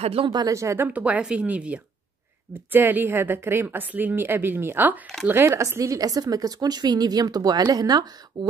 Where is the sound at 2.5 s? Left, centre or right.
Right.